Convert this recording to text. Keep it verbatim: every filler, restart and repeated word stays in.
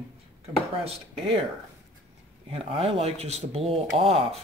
Compressed air. And I like just to blow off.